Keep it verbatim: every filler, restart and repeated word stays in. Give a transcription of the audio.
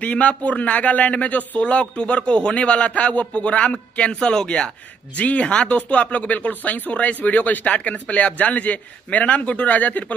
दीमापुर नागालैंड में जो सोलह अक्टूबर को होने वाला था वो प्रोग्राम कैंसिल हो गया। जी हाँ दोस्तों, आप लोग बिल्कुल सही सुन रहे हैं। इस वीडियो को स्टार्ट करने से पहले आप जान लीजिए, मेरा नाम गुड्डू राजा त्रिपल।